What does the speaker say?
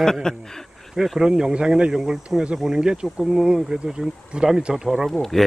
예. 그런 영상이나 이런 걸 통해서 보는 게 조금은 그래도 좀 부담이 더 덜하고.